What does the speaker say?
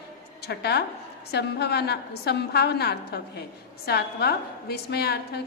छठा संभावनार्थक है। सातवां विस्मयार्थक।